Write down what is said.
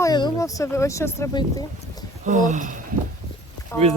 Я думала, все весь час треба йти. Вот.